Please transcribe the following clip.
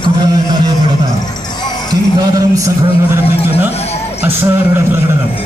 കുതിര എന്നറിയപ്പെടുന്ന കിങ് ഖാദറും സംഘവും അവതരിപ്പിക്കുന്ന അശ്വാരൂഢ പ്രകടനം.